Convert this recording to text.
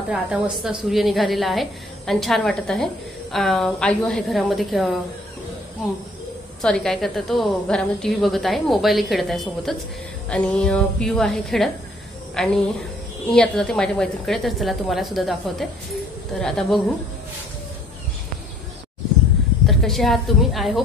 तर आता मस्त सूर्य निघालेला आहे आणि छान वाटत आहे. आयु आहे घरामध्ये, सॉरी काय करतात तो घरामध्ये TV बघत आहे, मोबाईलही खेळत आहे सोबतच. आणि पियू आहे खेळत आणि मी आता जाते माझ्या मैत्रिणीकडे. तर चला तुम्हाला सुद्धा दाखवते. तर आता बघू. तर कसे आहात तुम्ही? I hope.